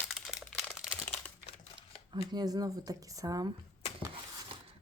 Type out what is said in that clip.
O nie, znowu taki sam.